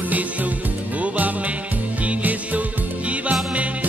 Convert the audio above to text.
နေဆိုငိုပါမယ် ရီနေဆိုရီပါမယ်။